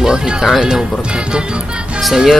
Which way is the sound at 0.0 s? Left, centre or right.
Right.